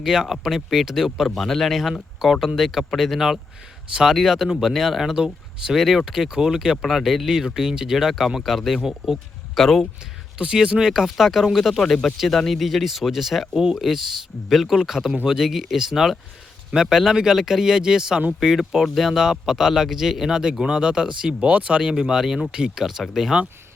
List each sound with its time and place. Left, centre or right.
0.0 s speech: centre
1.4 s speech: centre
5.1 s speech: centre
5.7 s speech: centre
9.6 s speech: centre
10.3 s speech: right; by 14.8 s centre
14.8 s speech: centre